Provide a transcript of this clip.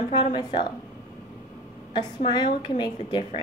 I'm proud of myself. A smile can make the difference.